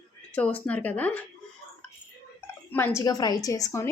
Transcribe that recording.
చూస్తున్నారు కదా, మంచిగా ఫ్రై చేసుకొని.